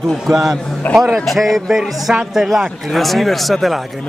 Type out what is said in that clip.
Ora c'è Versate Lacrime. Ah sì, Versate Lacrime.